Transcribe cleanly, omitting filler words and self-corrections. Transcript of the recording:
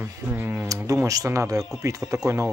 Думаю, что надо купить вот такой новый.